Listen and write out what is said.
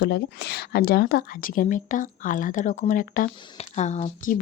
লাগে। আর জানো তো, আজকে আমি একটা আলাদা রকমের একটা কী।